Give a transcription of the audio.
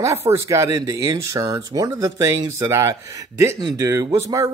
When I first got into insurance, one of the things that I didn't do was my